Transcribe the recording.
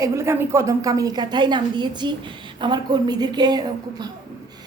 এগুলোকে আমি কদম কামিনী কাঁথাই নাম দিয়েছি। আমার কর্মীদেরকে খুব।